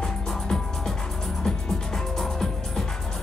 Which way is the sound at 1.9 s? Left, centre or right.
Centre.